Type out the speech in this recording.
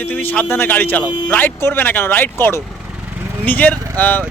তুমি সাবধানে গাড়ি চালাও, রাইড করবে না কেন, রাইড করো। নিজের।